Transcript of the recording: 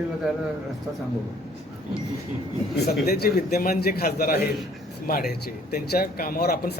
जायला रस्ता सांगू. सध्याचे विद्यमान जे खासदार आहेत माढ्याचे, त्यांच्या कामावर आपण.